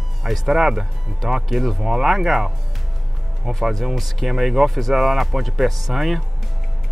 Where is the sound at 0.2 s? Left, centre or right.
Centre.